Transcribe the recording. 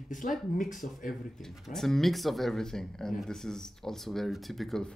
It's like mix of everything, right? It's a mix of everything, and this is also very typical.